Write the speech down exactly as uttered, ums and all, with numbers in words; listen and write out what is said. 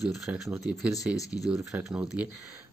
जो रिफ्रैक्शन होती है, फिर से इसकी जो रिफ्रैक्शन होती है।